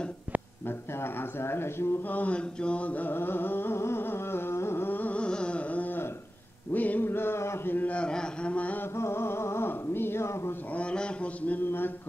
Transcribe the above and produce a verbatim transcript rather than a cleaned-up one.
متى عسى لشمخه الجودر ويملح إلا رحمه مياخص على حص من مكة.